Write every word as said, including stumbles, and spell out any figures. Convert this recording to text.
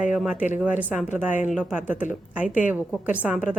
మా తెలుగువారి సాంప్రదాయంలో పద్ధతులు. అయితే ఒక్కొక్కరి సాంప్రదాయం.